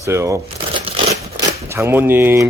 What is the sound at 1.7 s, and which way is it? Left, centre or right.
Speech, centre.